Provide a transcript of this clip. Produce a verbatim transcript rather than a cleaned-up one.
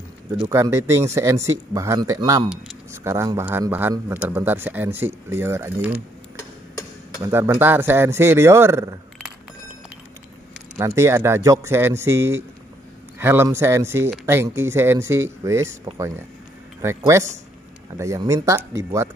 Dudukan riting C N C bahan T enam. Sekarang bahan-bahan bentar-bentar C N C liur anjing. Bentar-bentar C N C liur. Nanti ada jok C N C, helm C N C, tangki C N C, wis pokoknya. Request ada yang minta dibuat.